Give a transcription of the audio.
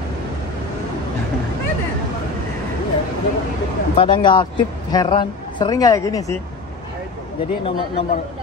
Pada nggak aktif, heran. Sering kayak gini sih. Jadi nomor.